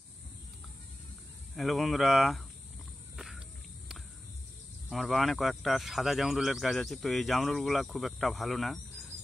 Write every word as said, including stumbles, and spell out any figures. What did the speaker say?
Hello বন্ধুরা, আমার বাগানে কয়েকটা সাদা জামরুলের গাছ আছে। তো এই জামরুলগুলো খুব একটা ভালো না।